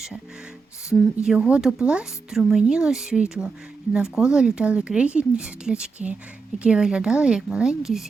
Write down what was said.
З його дупла струменіло світло, і навколо літали крихітні світлячки, які виглядали як маленькі.